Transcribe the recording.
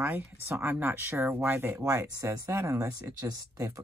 So I'm not sure why it says that, unless it just, they